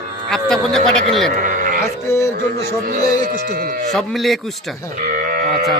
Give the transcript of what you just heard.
আফতাবগঞ্জে কয়টা কিনলেন? আজকের জন্য সব মিলে 21টা হলো। সব মিলিয়ে 21টা। আচ্ছা।